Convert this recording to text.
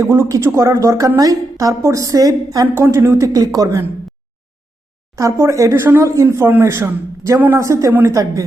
এগুলো কিছু করার দরকার নাই। তারপর সেভ অ্যান্ড কন্টিনিউতে ক্লিক করবেন। তারপর এডিশনাল ইনফরমেশন যেমন আছে তেমনই থাকবে।